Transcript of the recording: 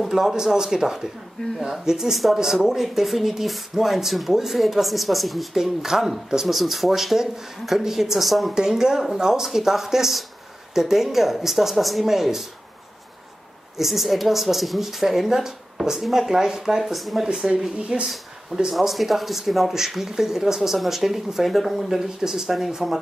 Und blau das Ausgedachte. Ja. Jetzt ist da das Rote definitiv nur ein Symbol für etwas ist, was ich nicht denken kann. Dass wir es uns vorstellen, könnte ich jetzt sagen, Denker und Ausgedachtes. Der Denker ist das, was immer ist. Es ist etwas, was sich nicht verändert, was immer gleich bleibt, was immer dasselbe Ich ist. Und das Ausgedachte ist genau das Spiegelbild, etwas, was einer ständigen Veränderung unterliegt, das ist eine Information.